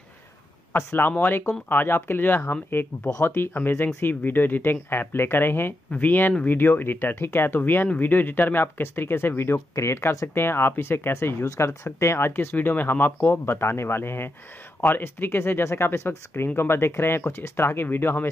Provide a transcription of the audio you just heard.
अस्सलाम वालेकुम। आज आपके लिए जो है हम एक बहुत ही अमेजिंग सी video editing app लेकर आए हैं, VN video editor. ठीक है, तो VN video editor में आप किस तरीके से वीडियो क्रिएट कर सकते हैं, आप इसे कैसे यूज़ कर सकते हैं, आज की इस वीडियो में हम आपको बताने वाले हैं। और इस तरीके से जैसे कि आप इस वक्त स्क्रीन के ऊपर देख रहे हैं, कुछ इस तरह की वीडियो हम।